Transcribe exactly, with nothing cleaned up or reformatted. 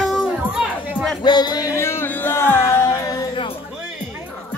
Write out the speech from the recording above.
Way you lie.